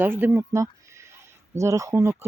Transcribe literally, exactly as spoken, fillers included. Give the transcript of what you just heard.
Завжди мутна за рахунок.